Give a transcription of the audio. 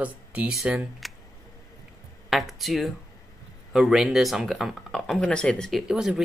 Was decent. Act 2, horrendous. I'm gonna say this. It was a really